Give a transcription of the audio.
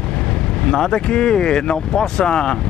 Nada que não possa